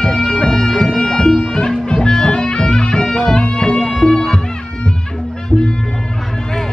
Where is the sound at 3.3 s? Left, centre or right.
Left.